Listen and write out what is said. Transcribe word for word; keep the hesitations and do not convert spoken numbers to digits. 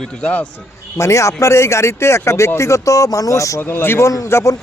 যা আছে। মানে আপনার এই গাড়িতে একটা ব্যক্তিগত মানুষ জীবন যাপন।